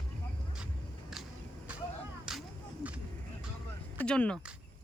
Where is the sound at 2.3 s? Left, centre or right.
Centre.